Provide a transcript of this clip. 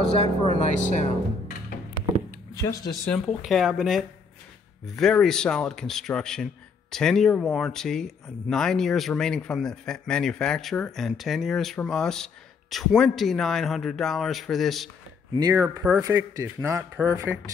How's that for a nice sound? Just a simple cabinet, very solid construction, 10-year warranty, 9 years remaining from the manufacturer and 10 years from us, $2,900 for this near perfect, if not perfect.